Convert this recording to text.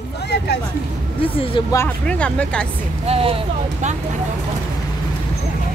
This is Ugba. Bring and make I see.